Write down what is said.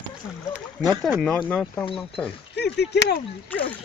Na ten, na tam, na ten. Ty kierownik, już.